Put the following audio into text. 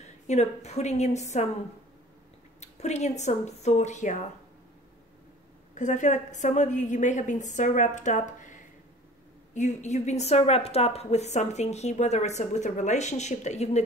You know, putting in some thought here. Because I feel like some of you, you may have been so wrapped up. You've been so wrapped up with something here, whether it's with a relationship, that you've